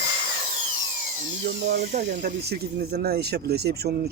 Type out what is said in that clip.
Yani milyon dolarlık derken tabii şirketinizde ne iş yapılıyorsa hepsi onun.